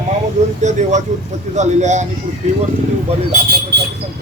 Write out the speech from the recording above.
ब्रह्मामधून त्या देवाची उत्पत्ती झालेली आहे आणि पृथ्वीवरती ते उभारलेले अशा प्रकारची.